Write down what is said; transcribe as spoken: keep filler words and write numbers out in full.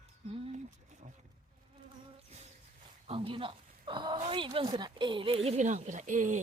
อืม ของพี่น้องโอ้ยเบิ่งสินะเอเลยพี่น้องสินะเอ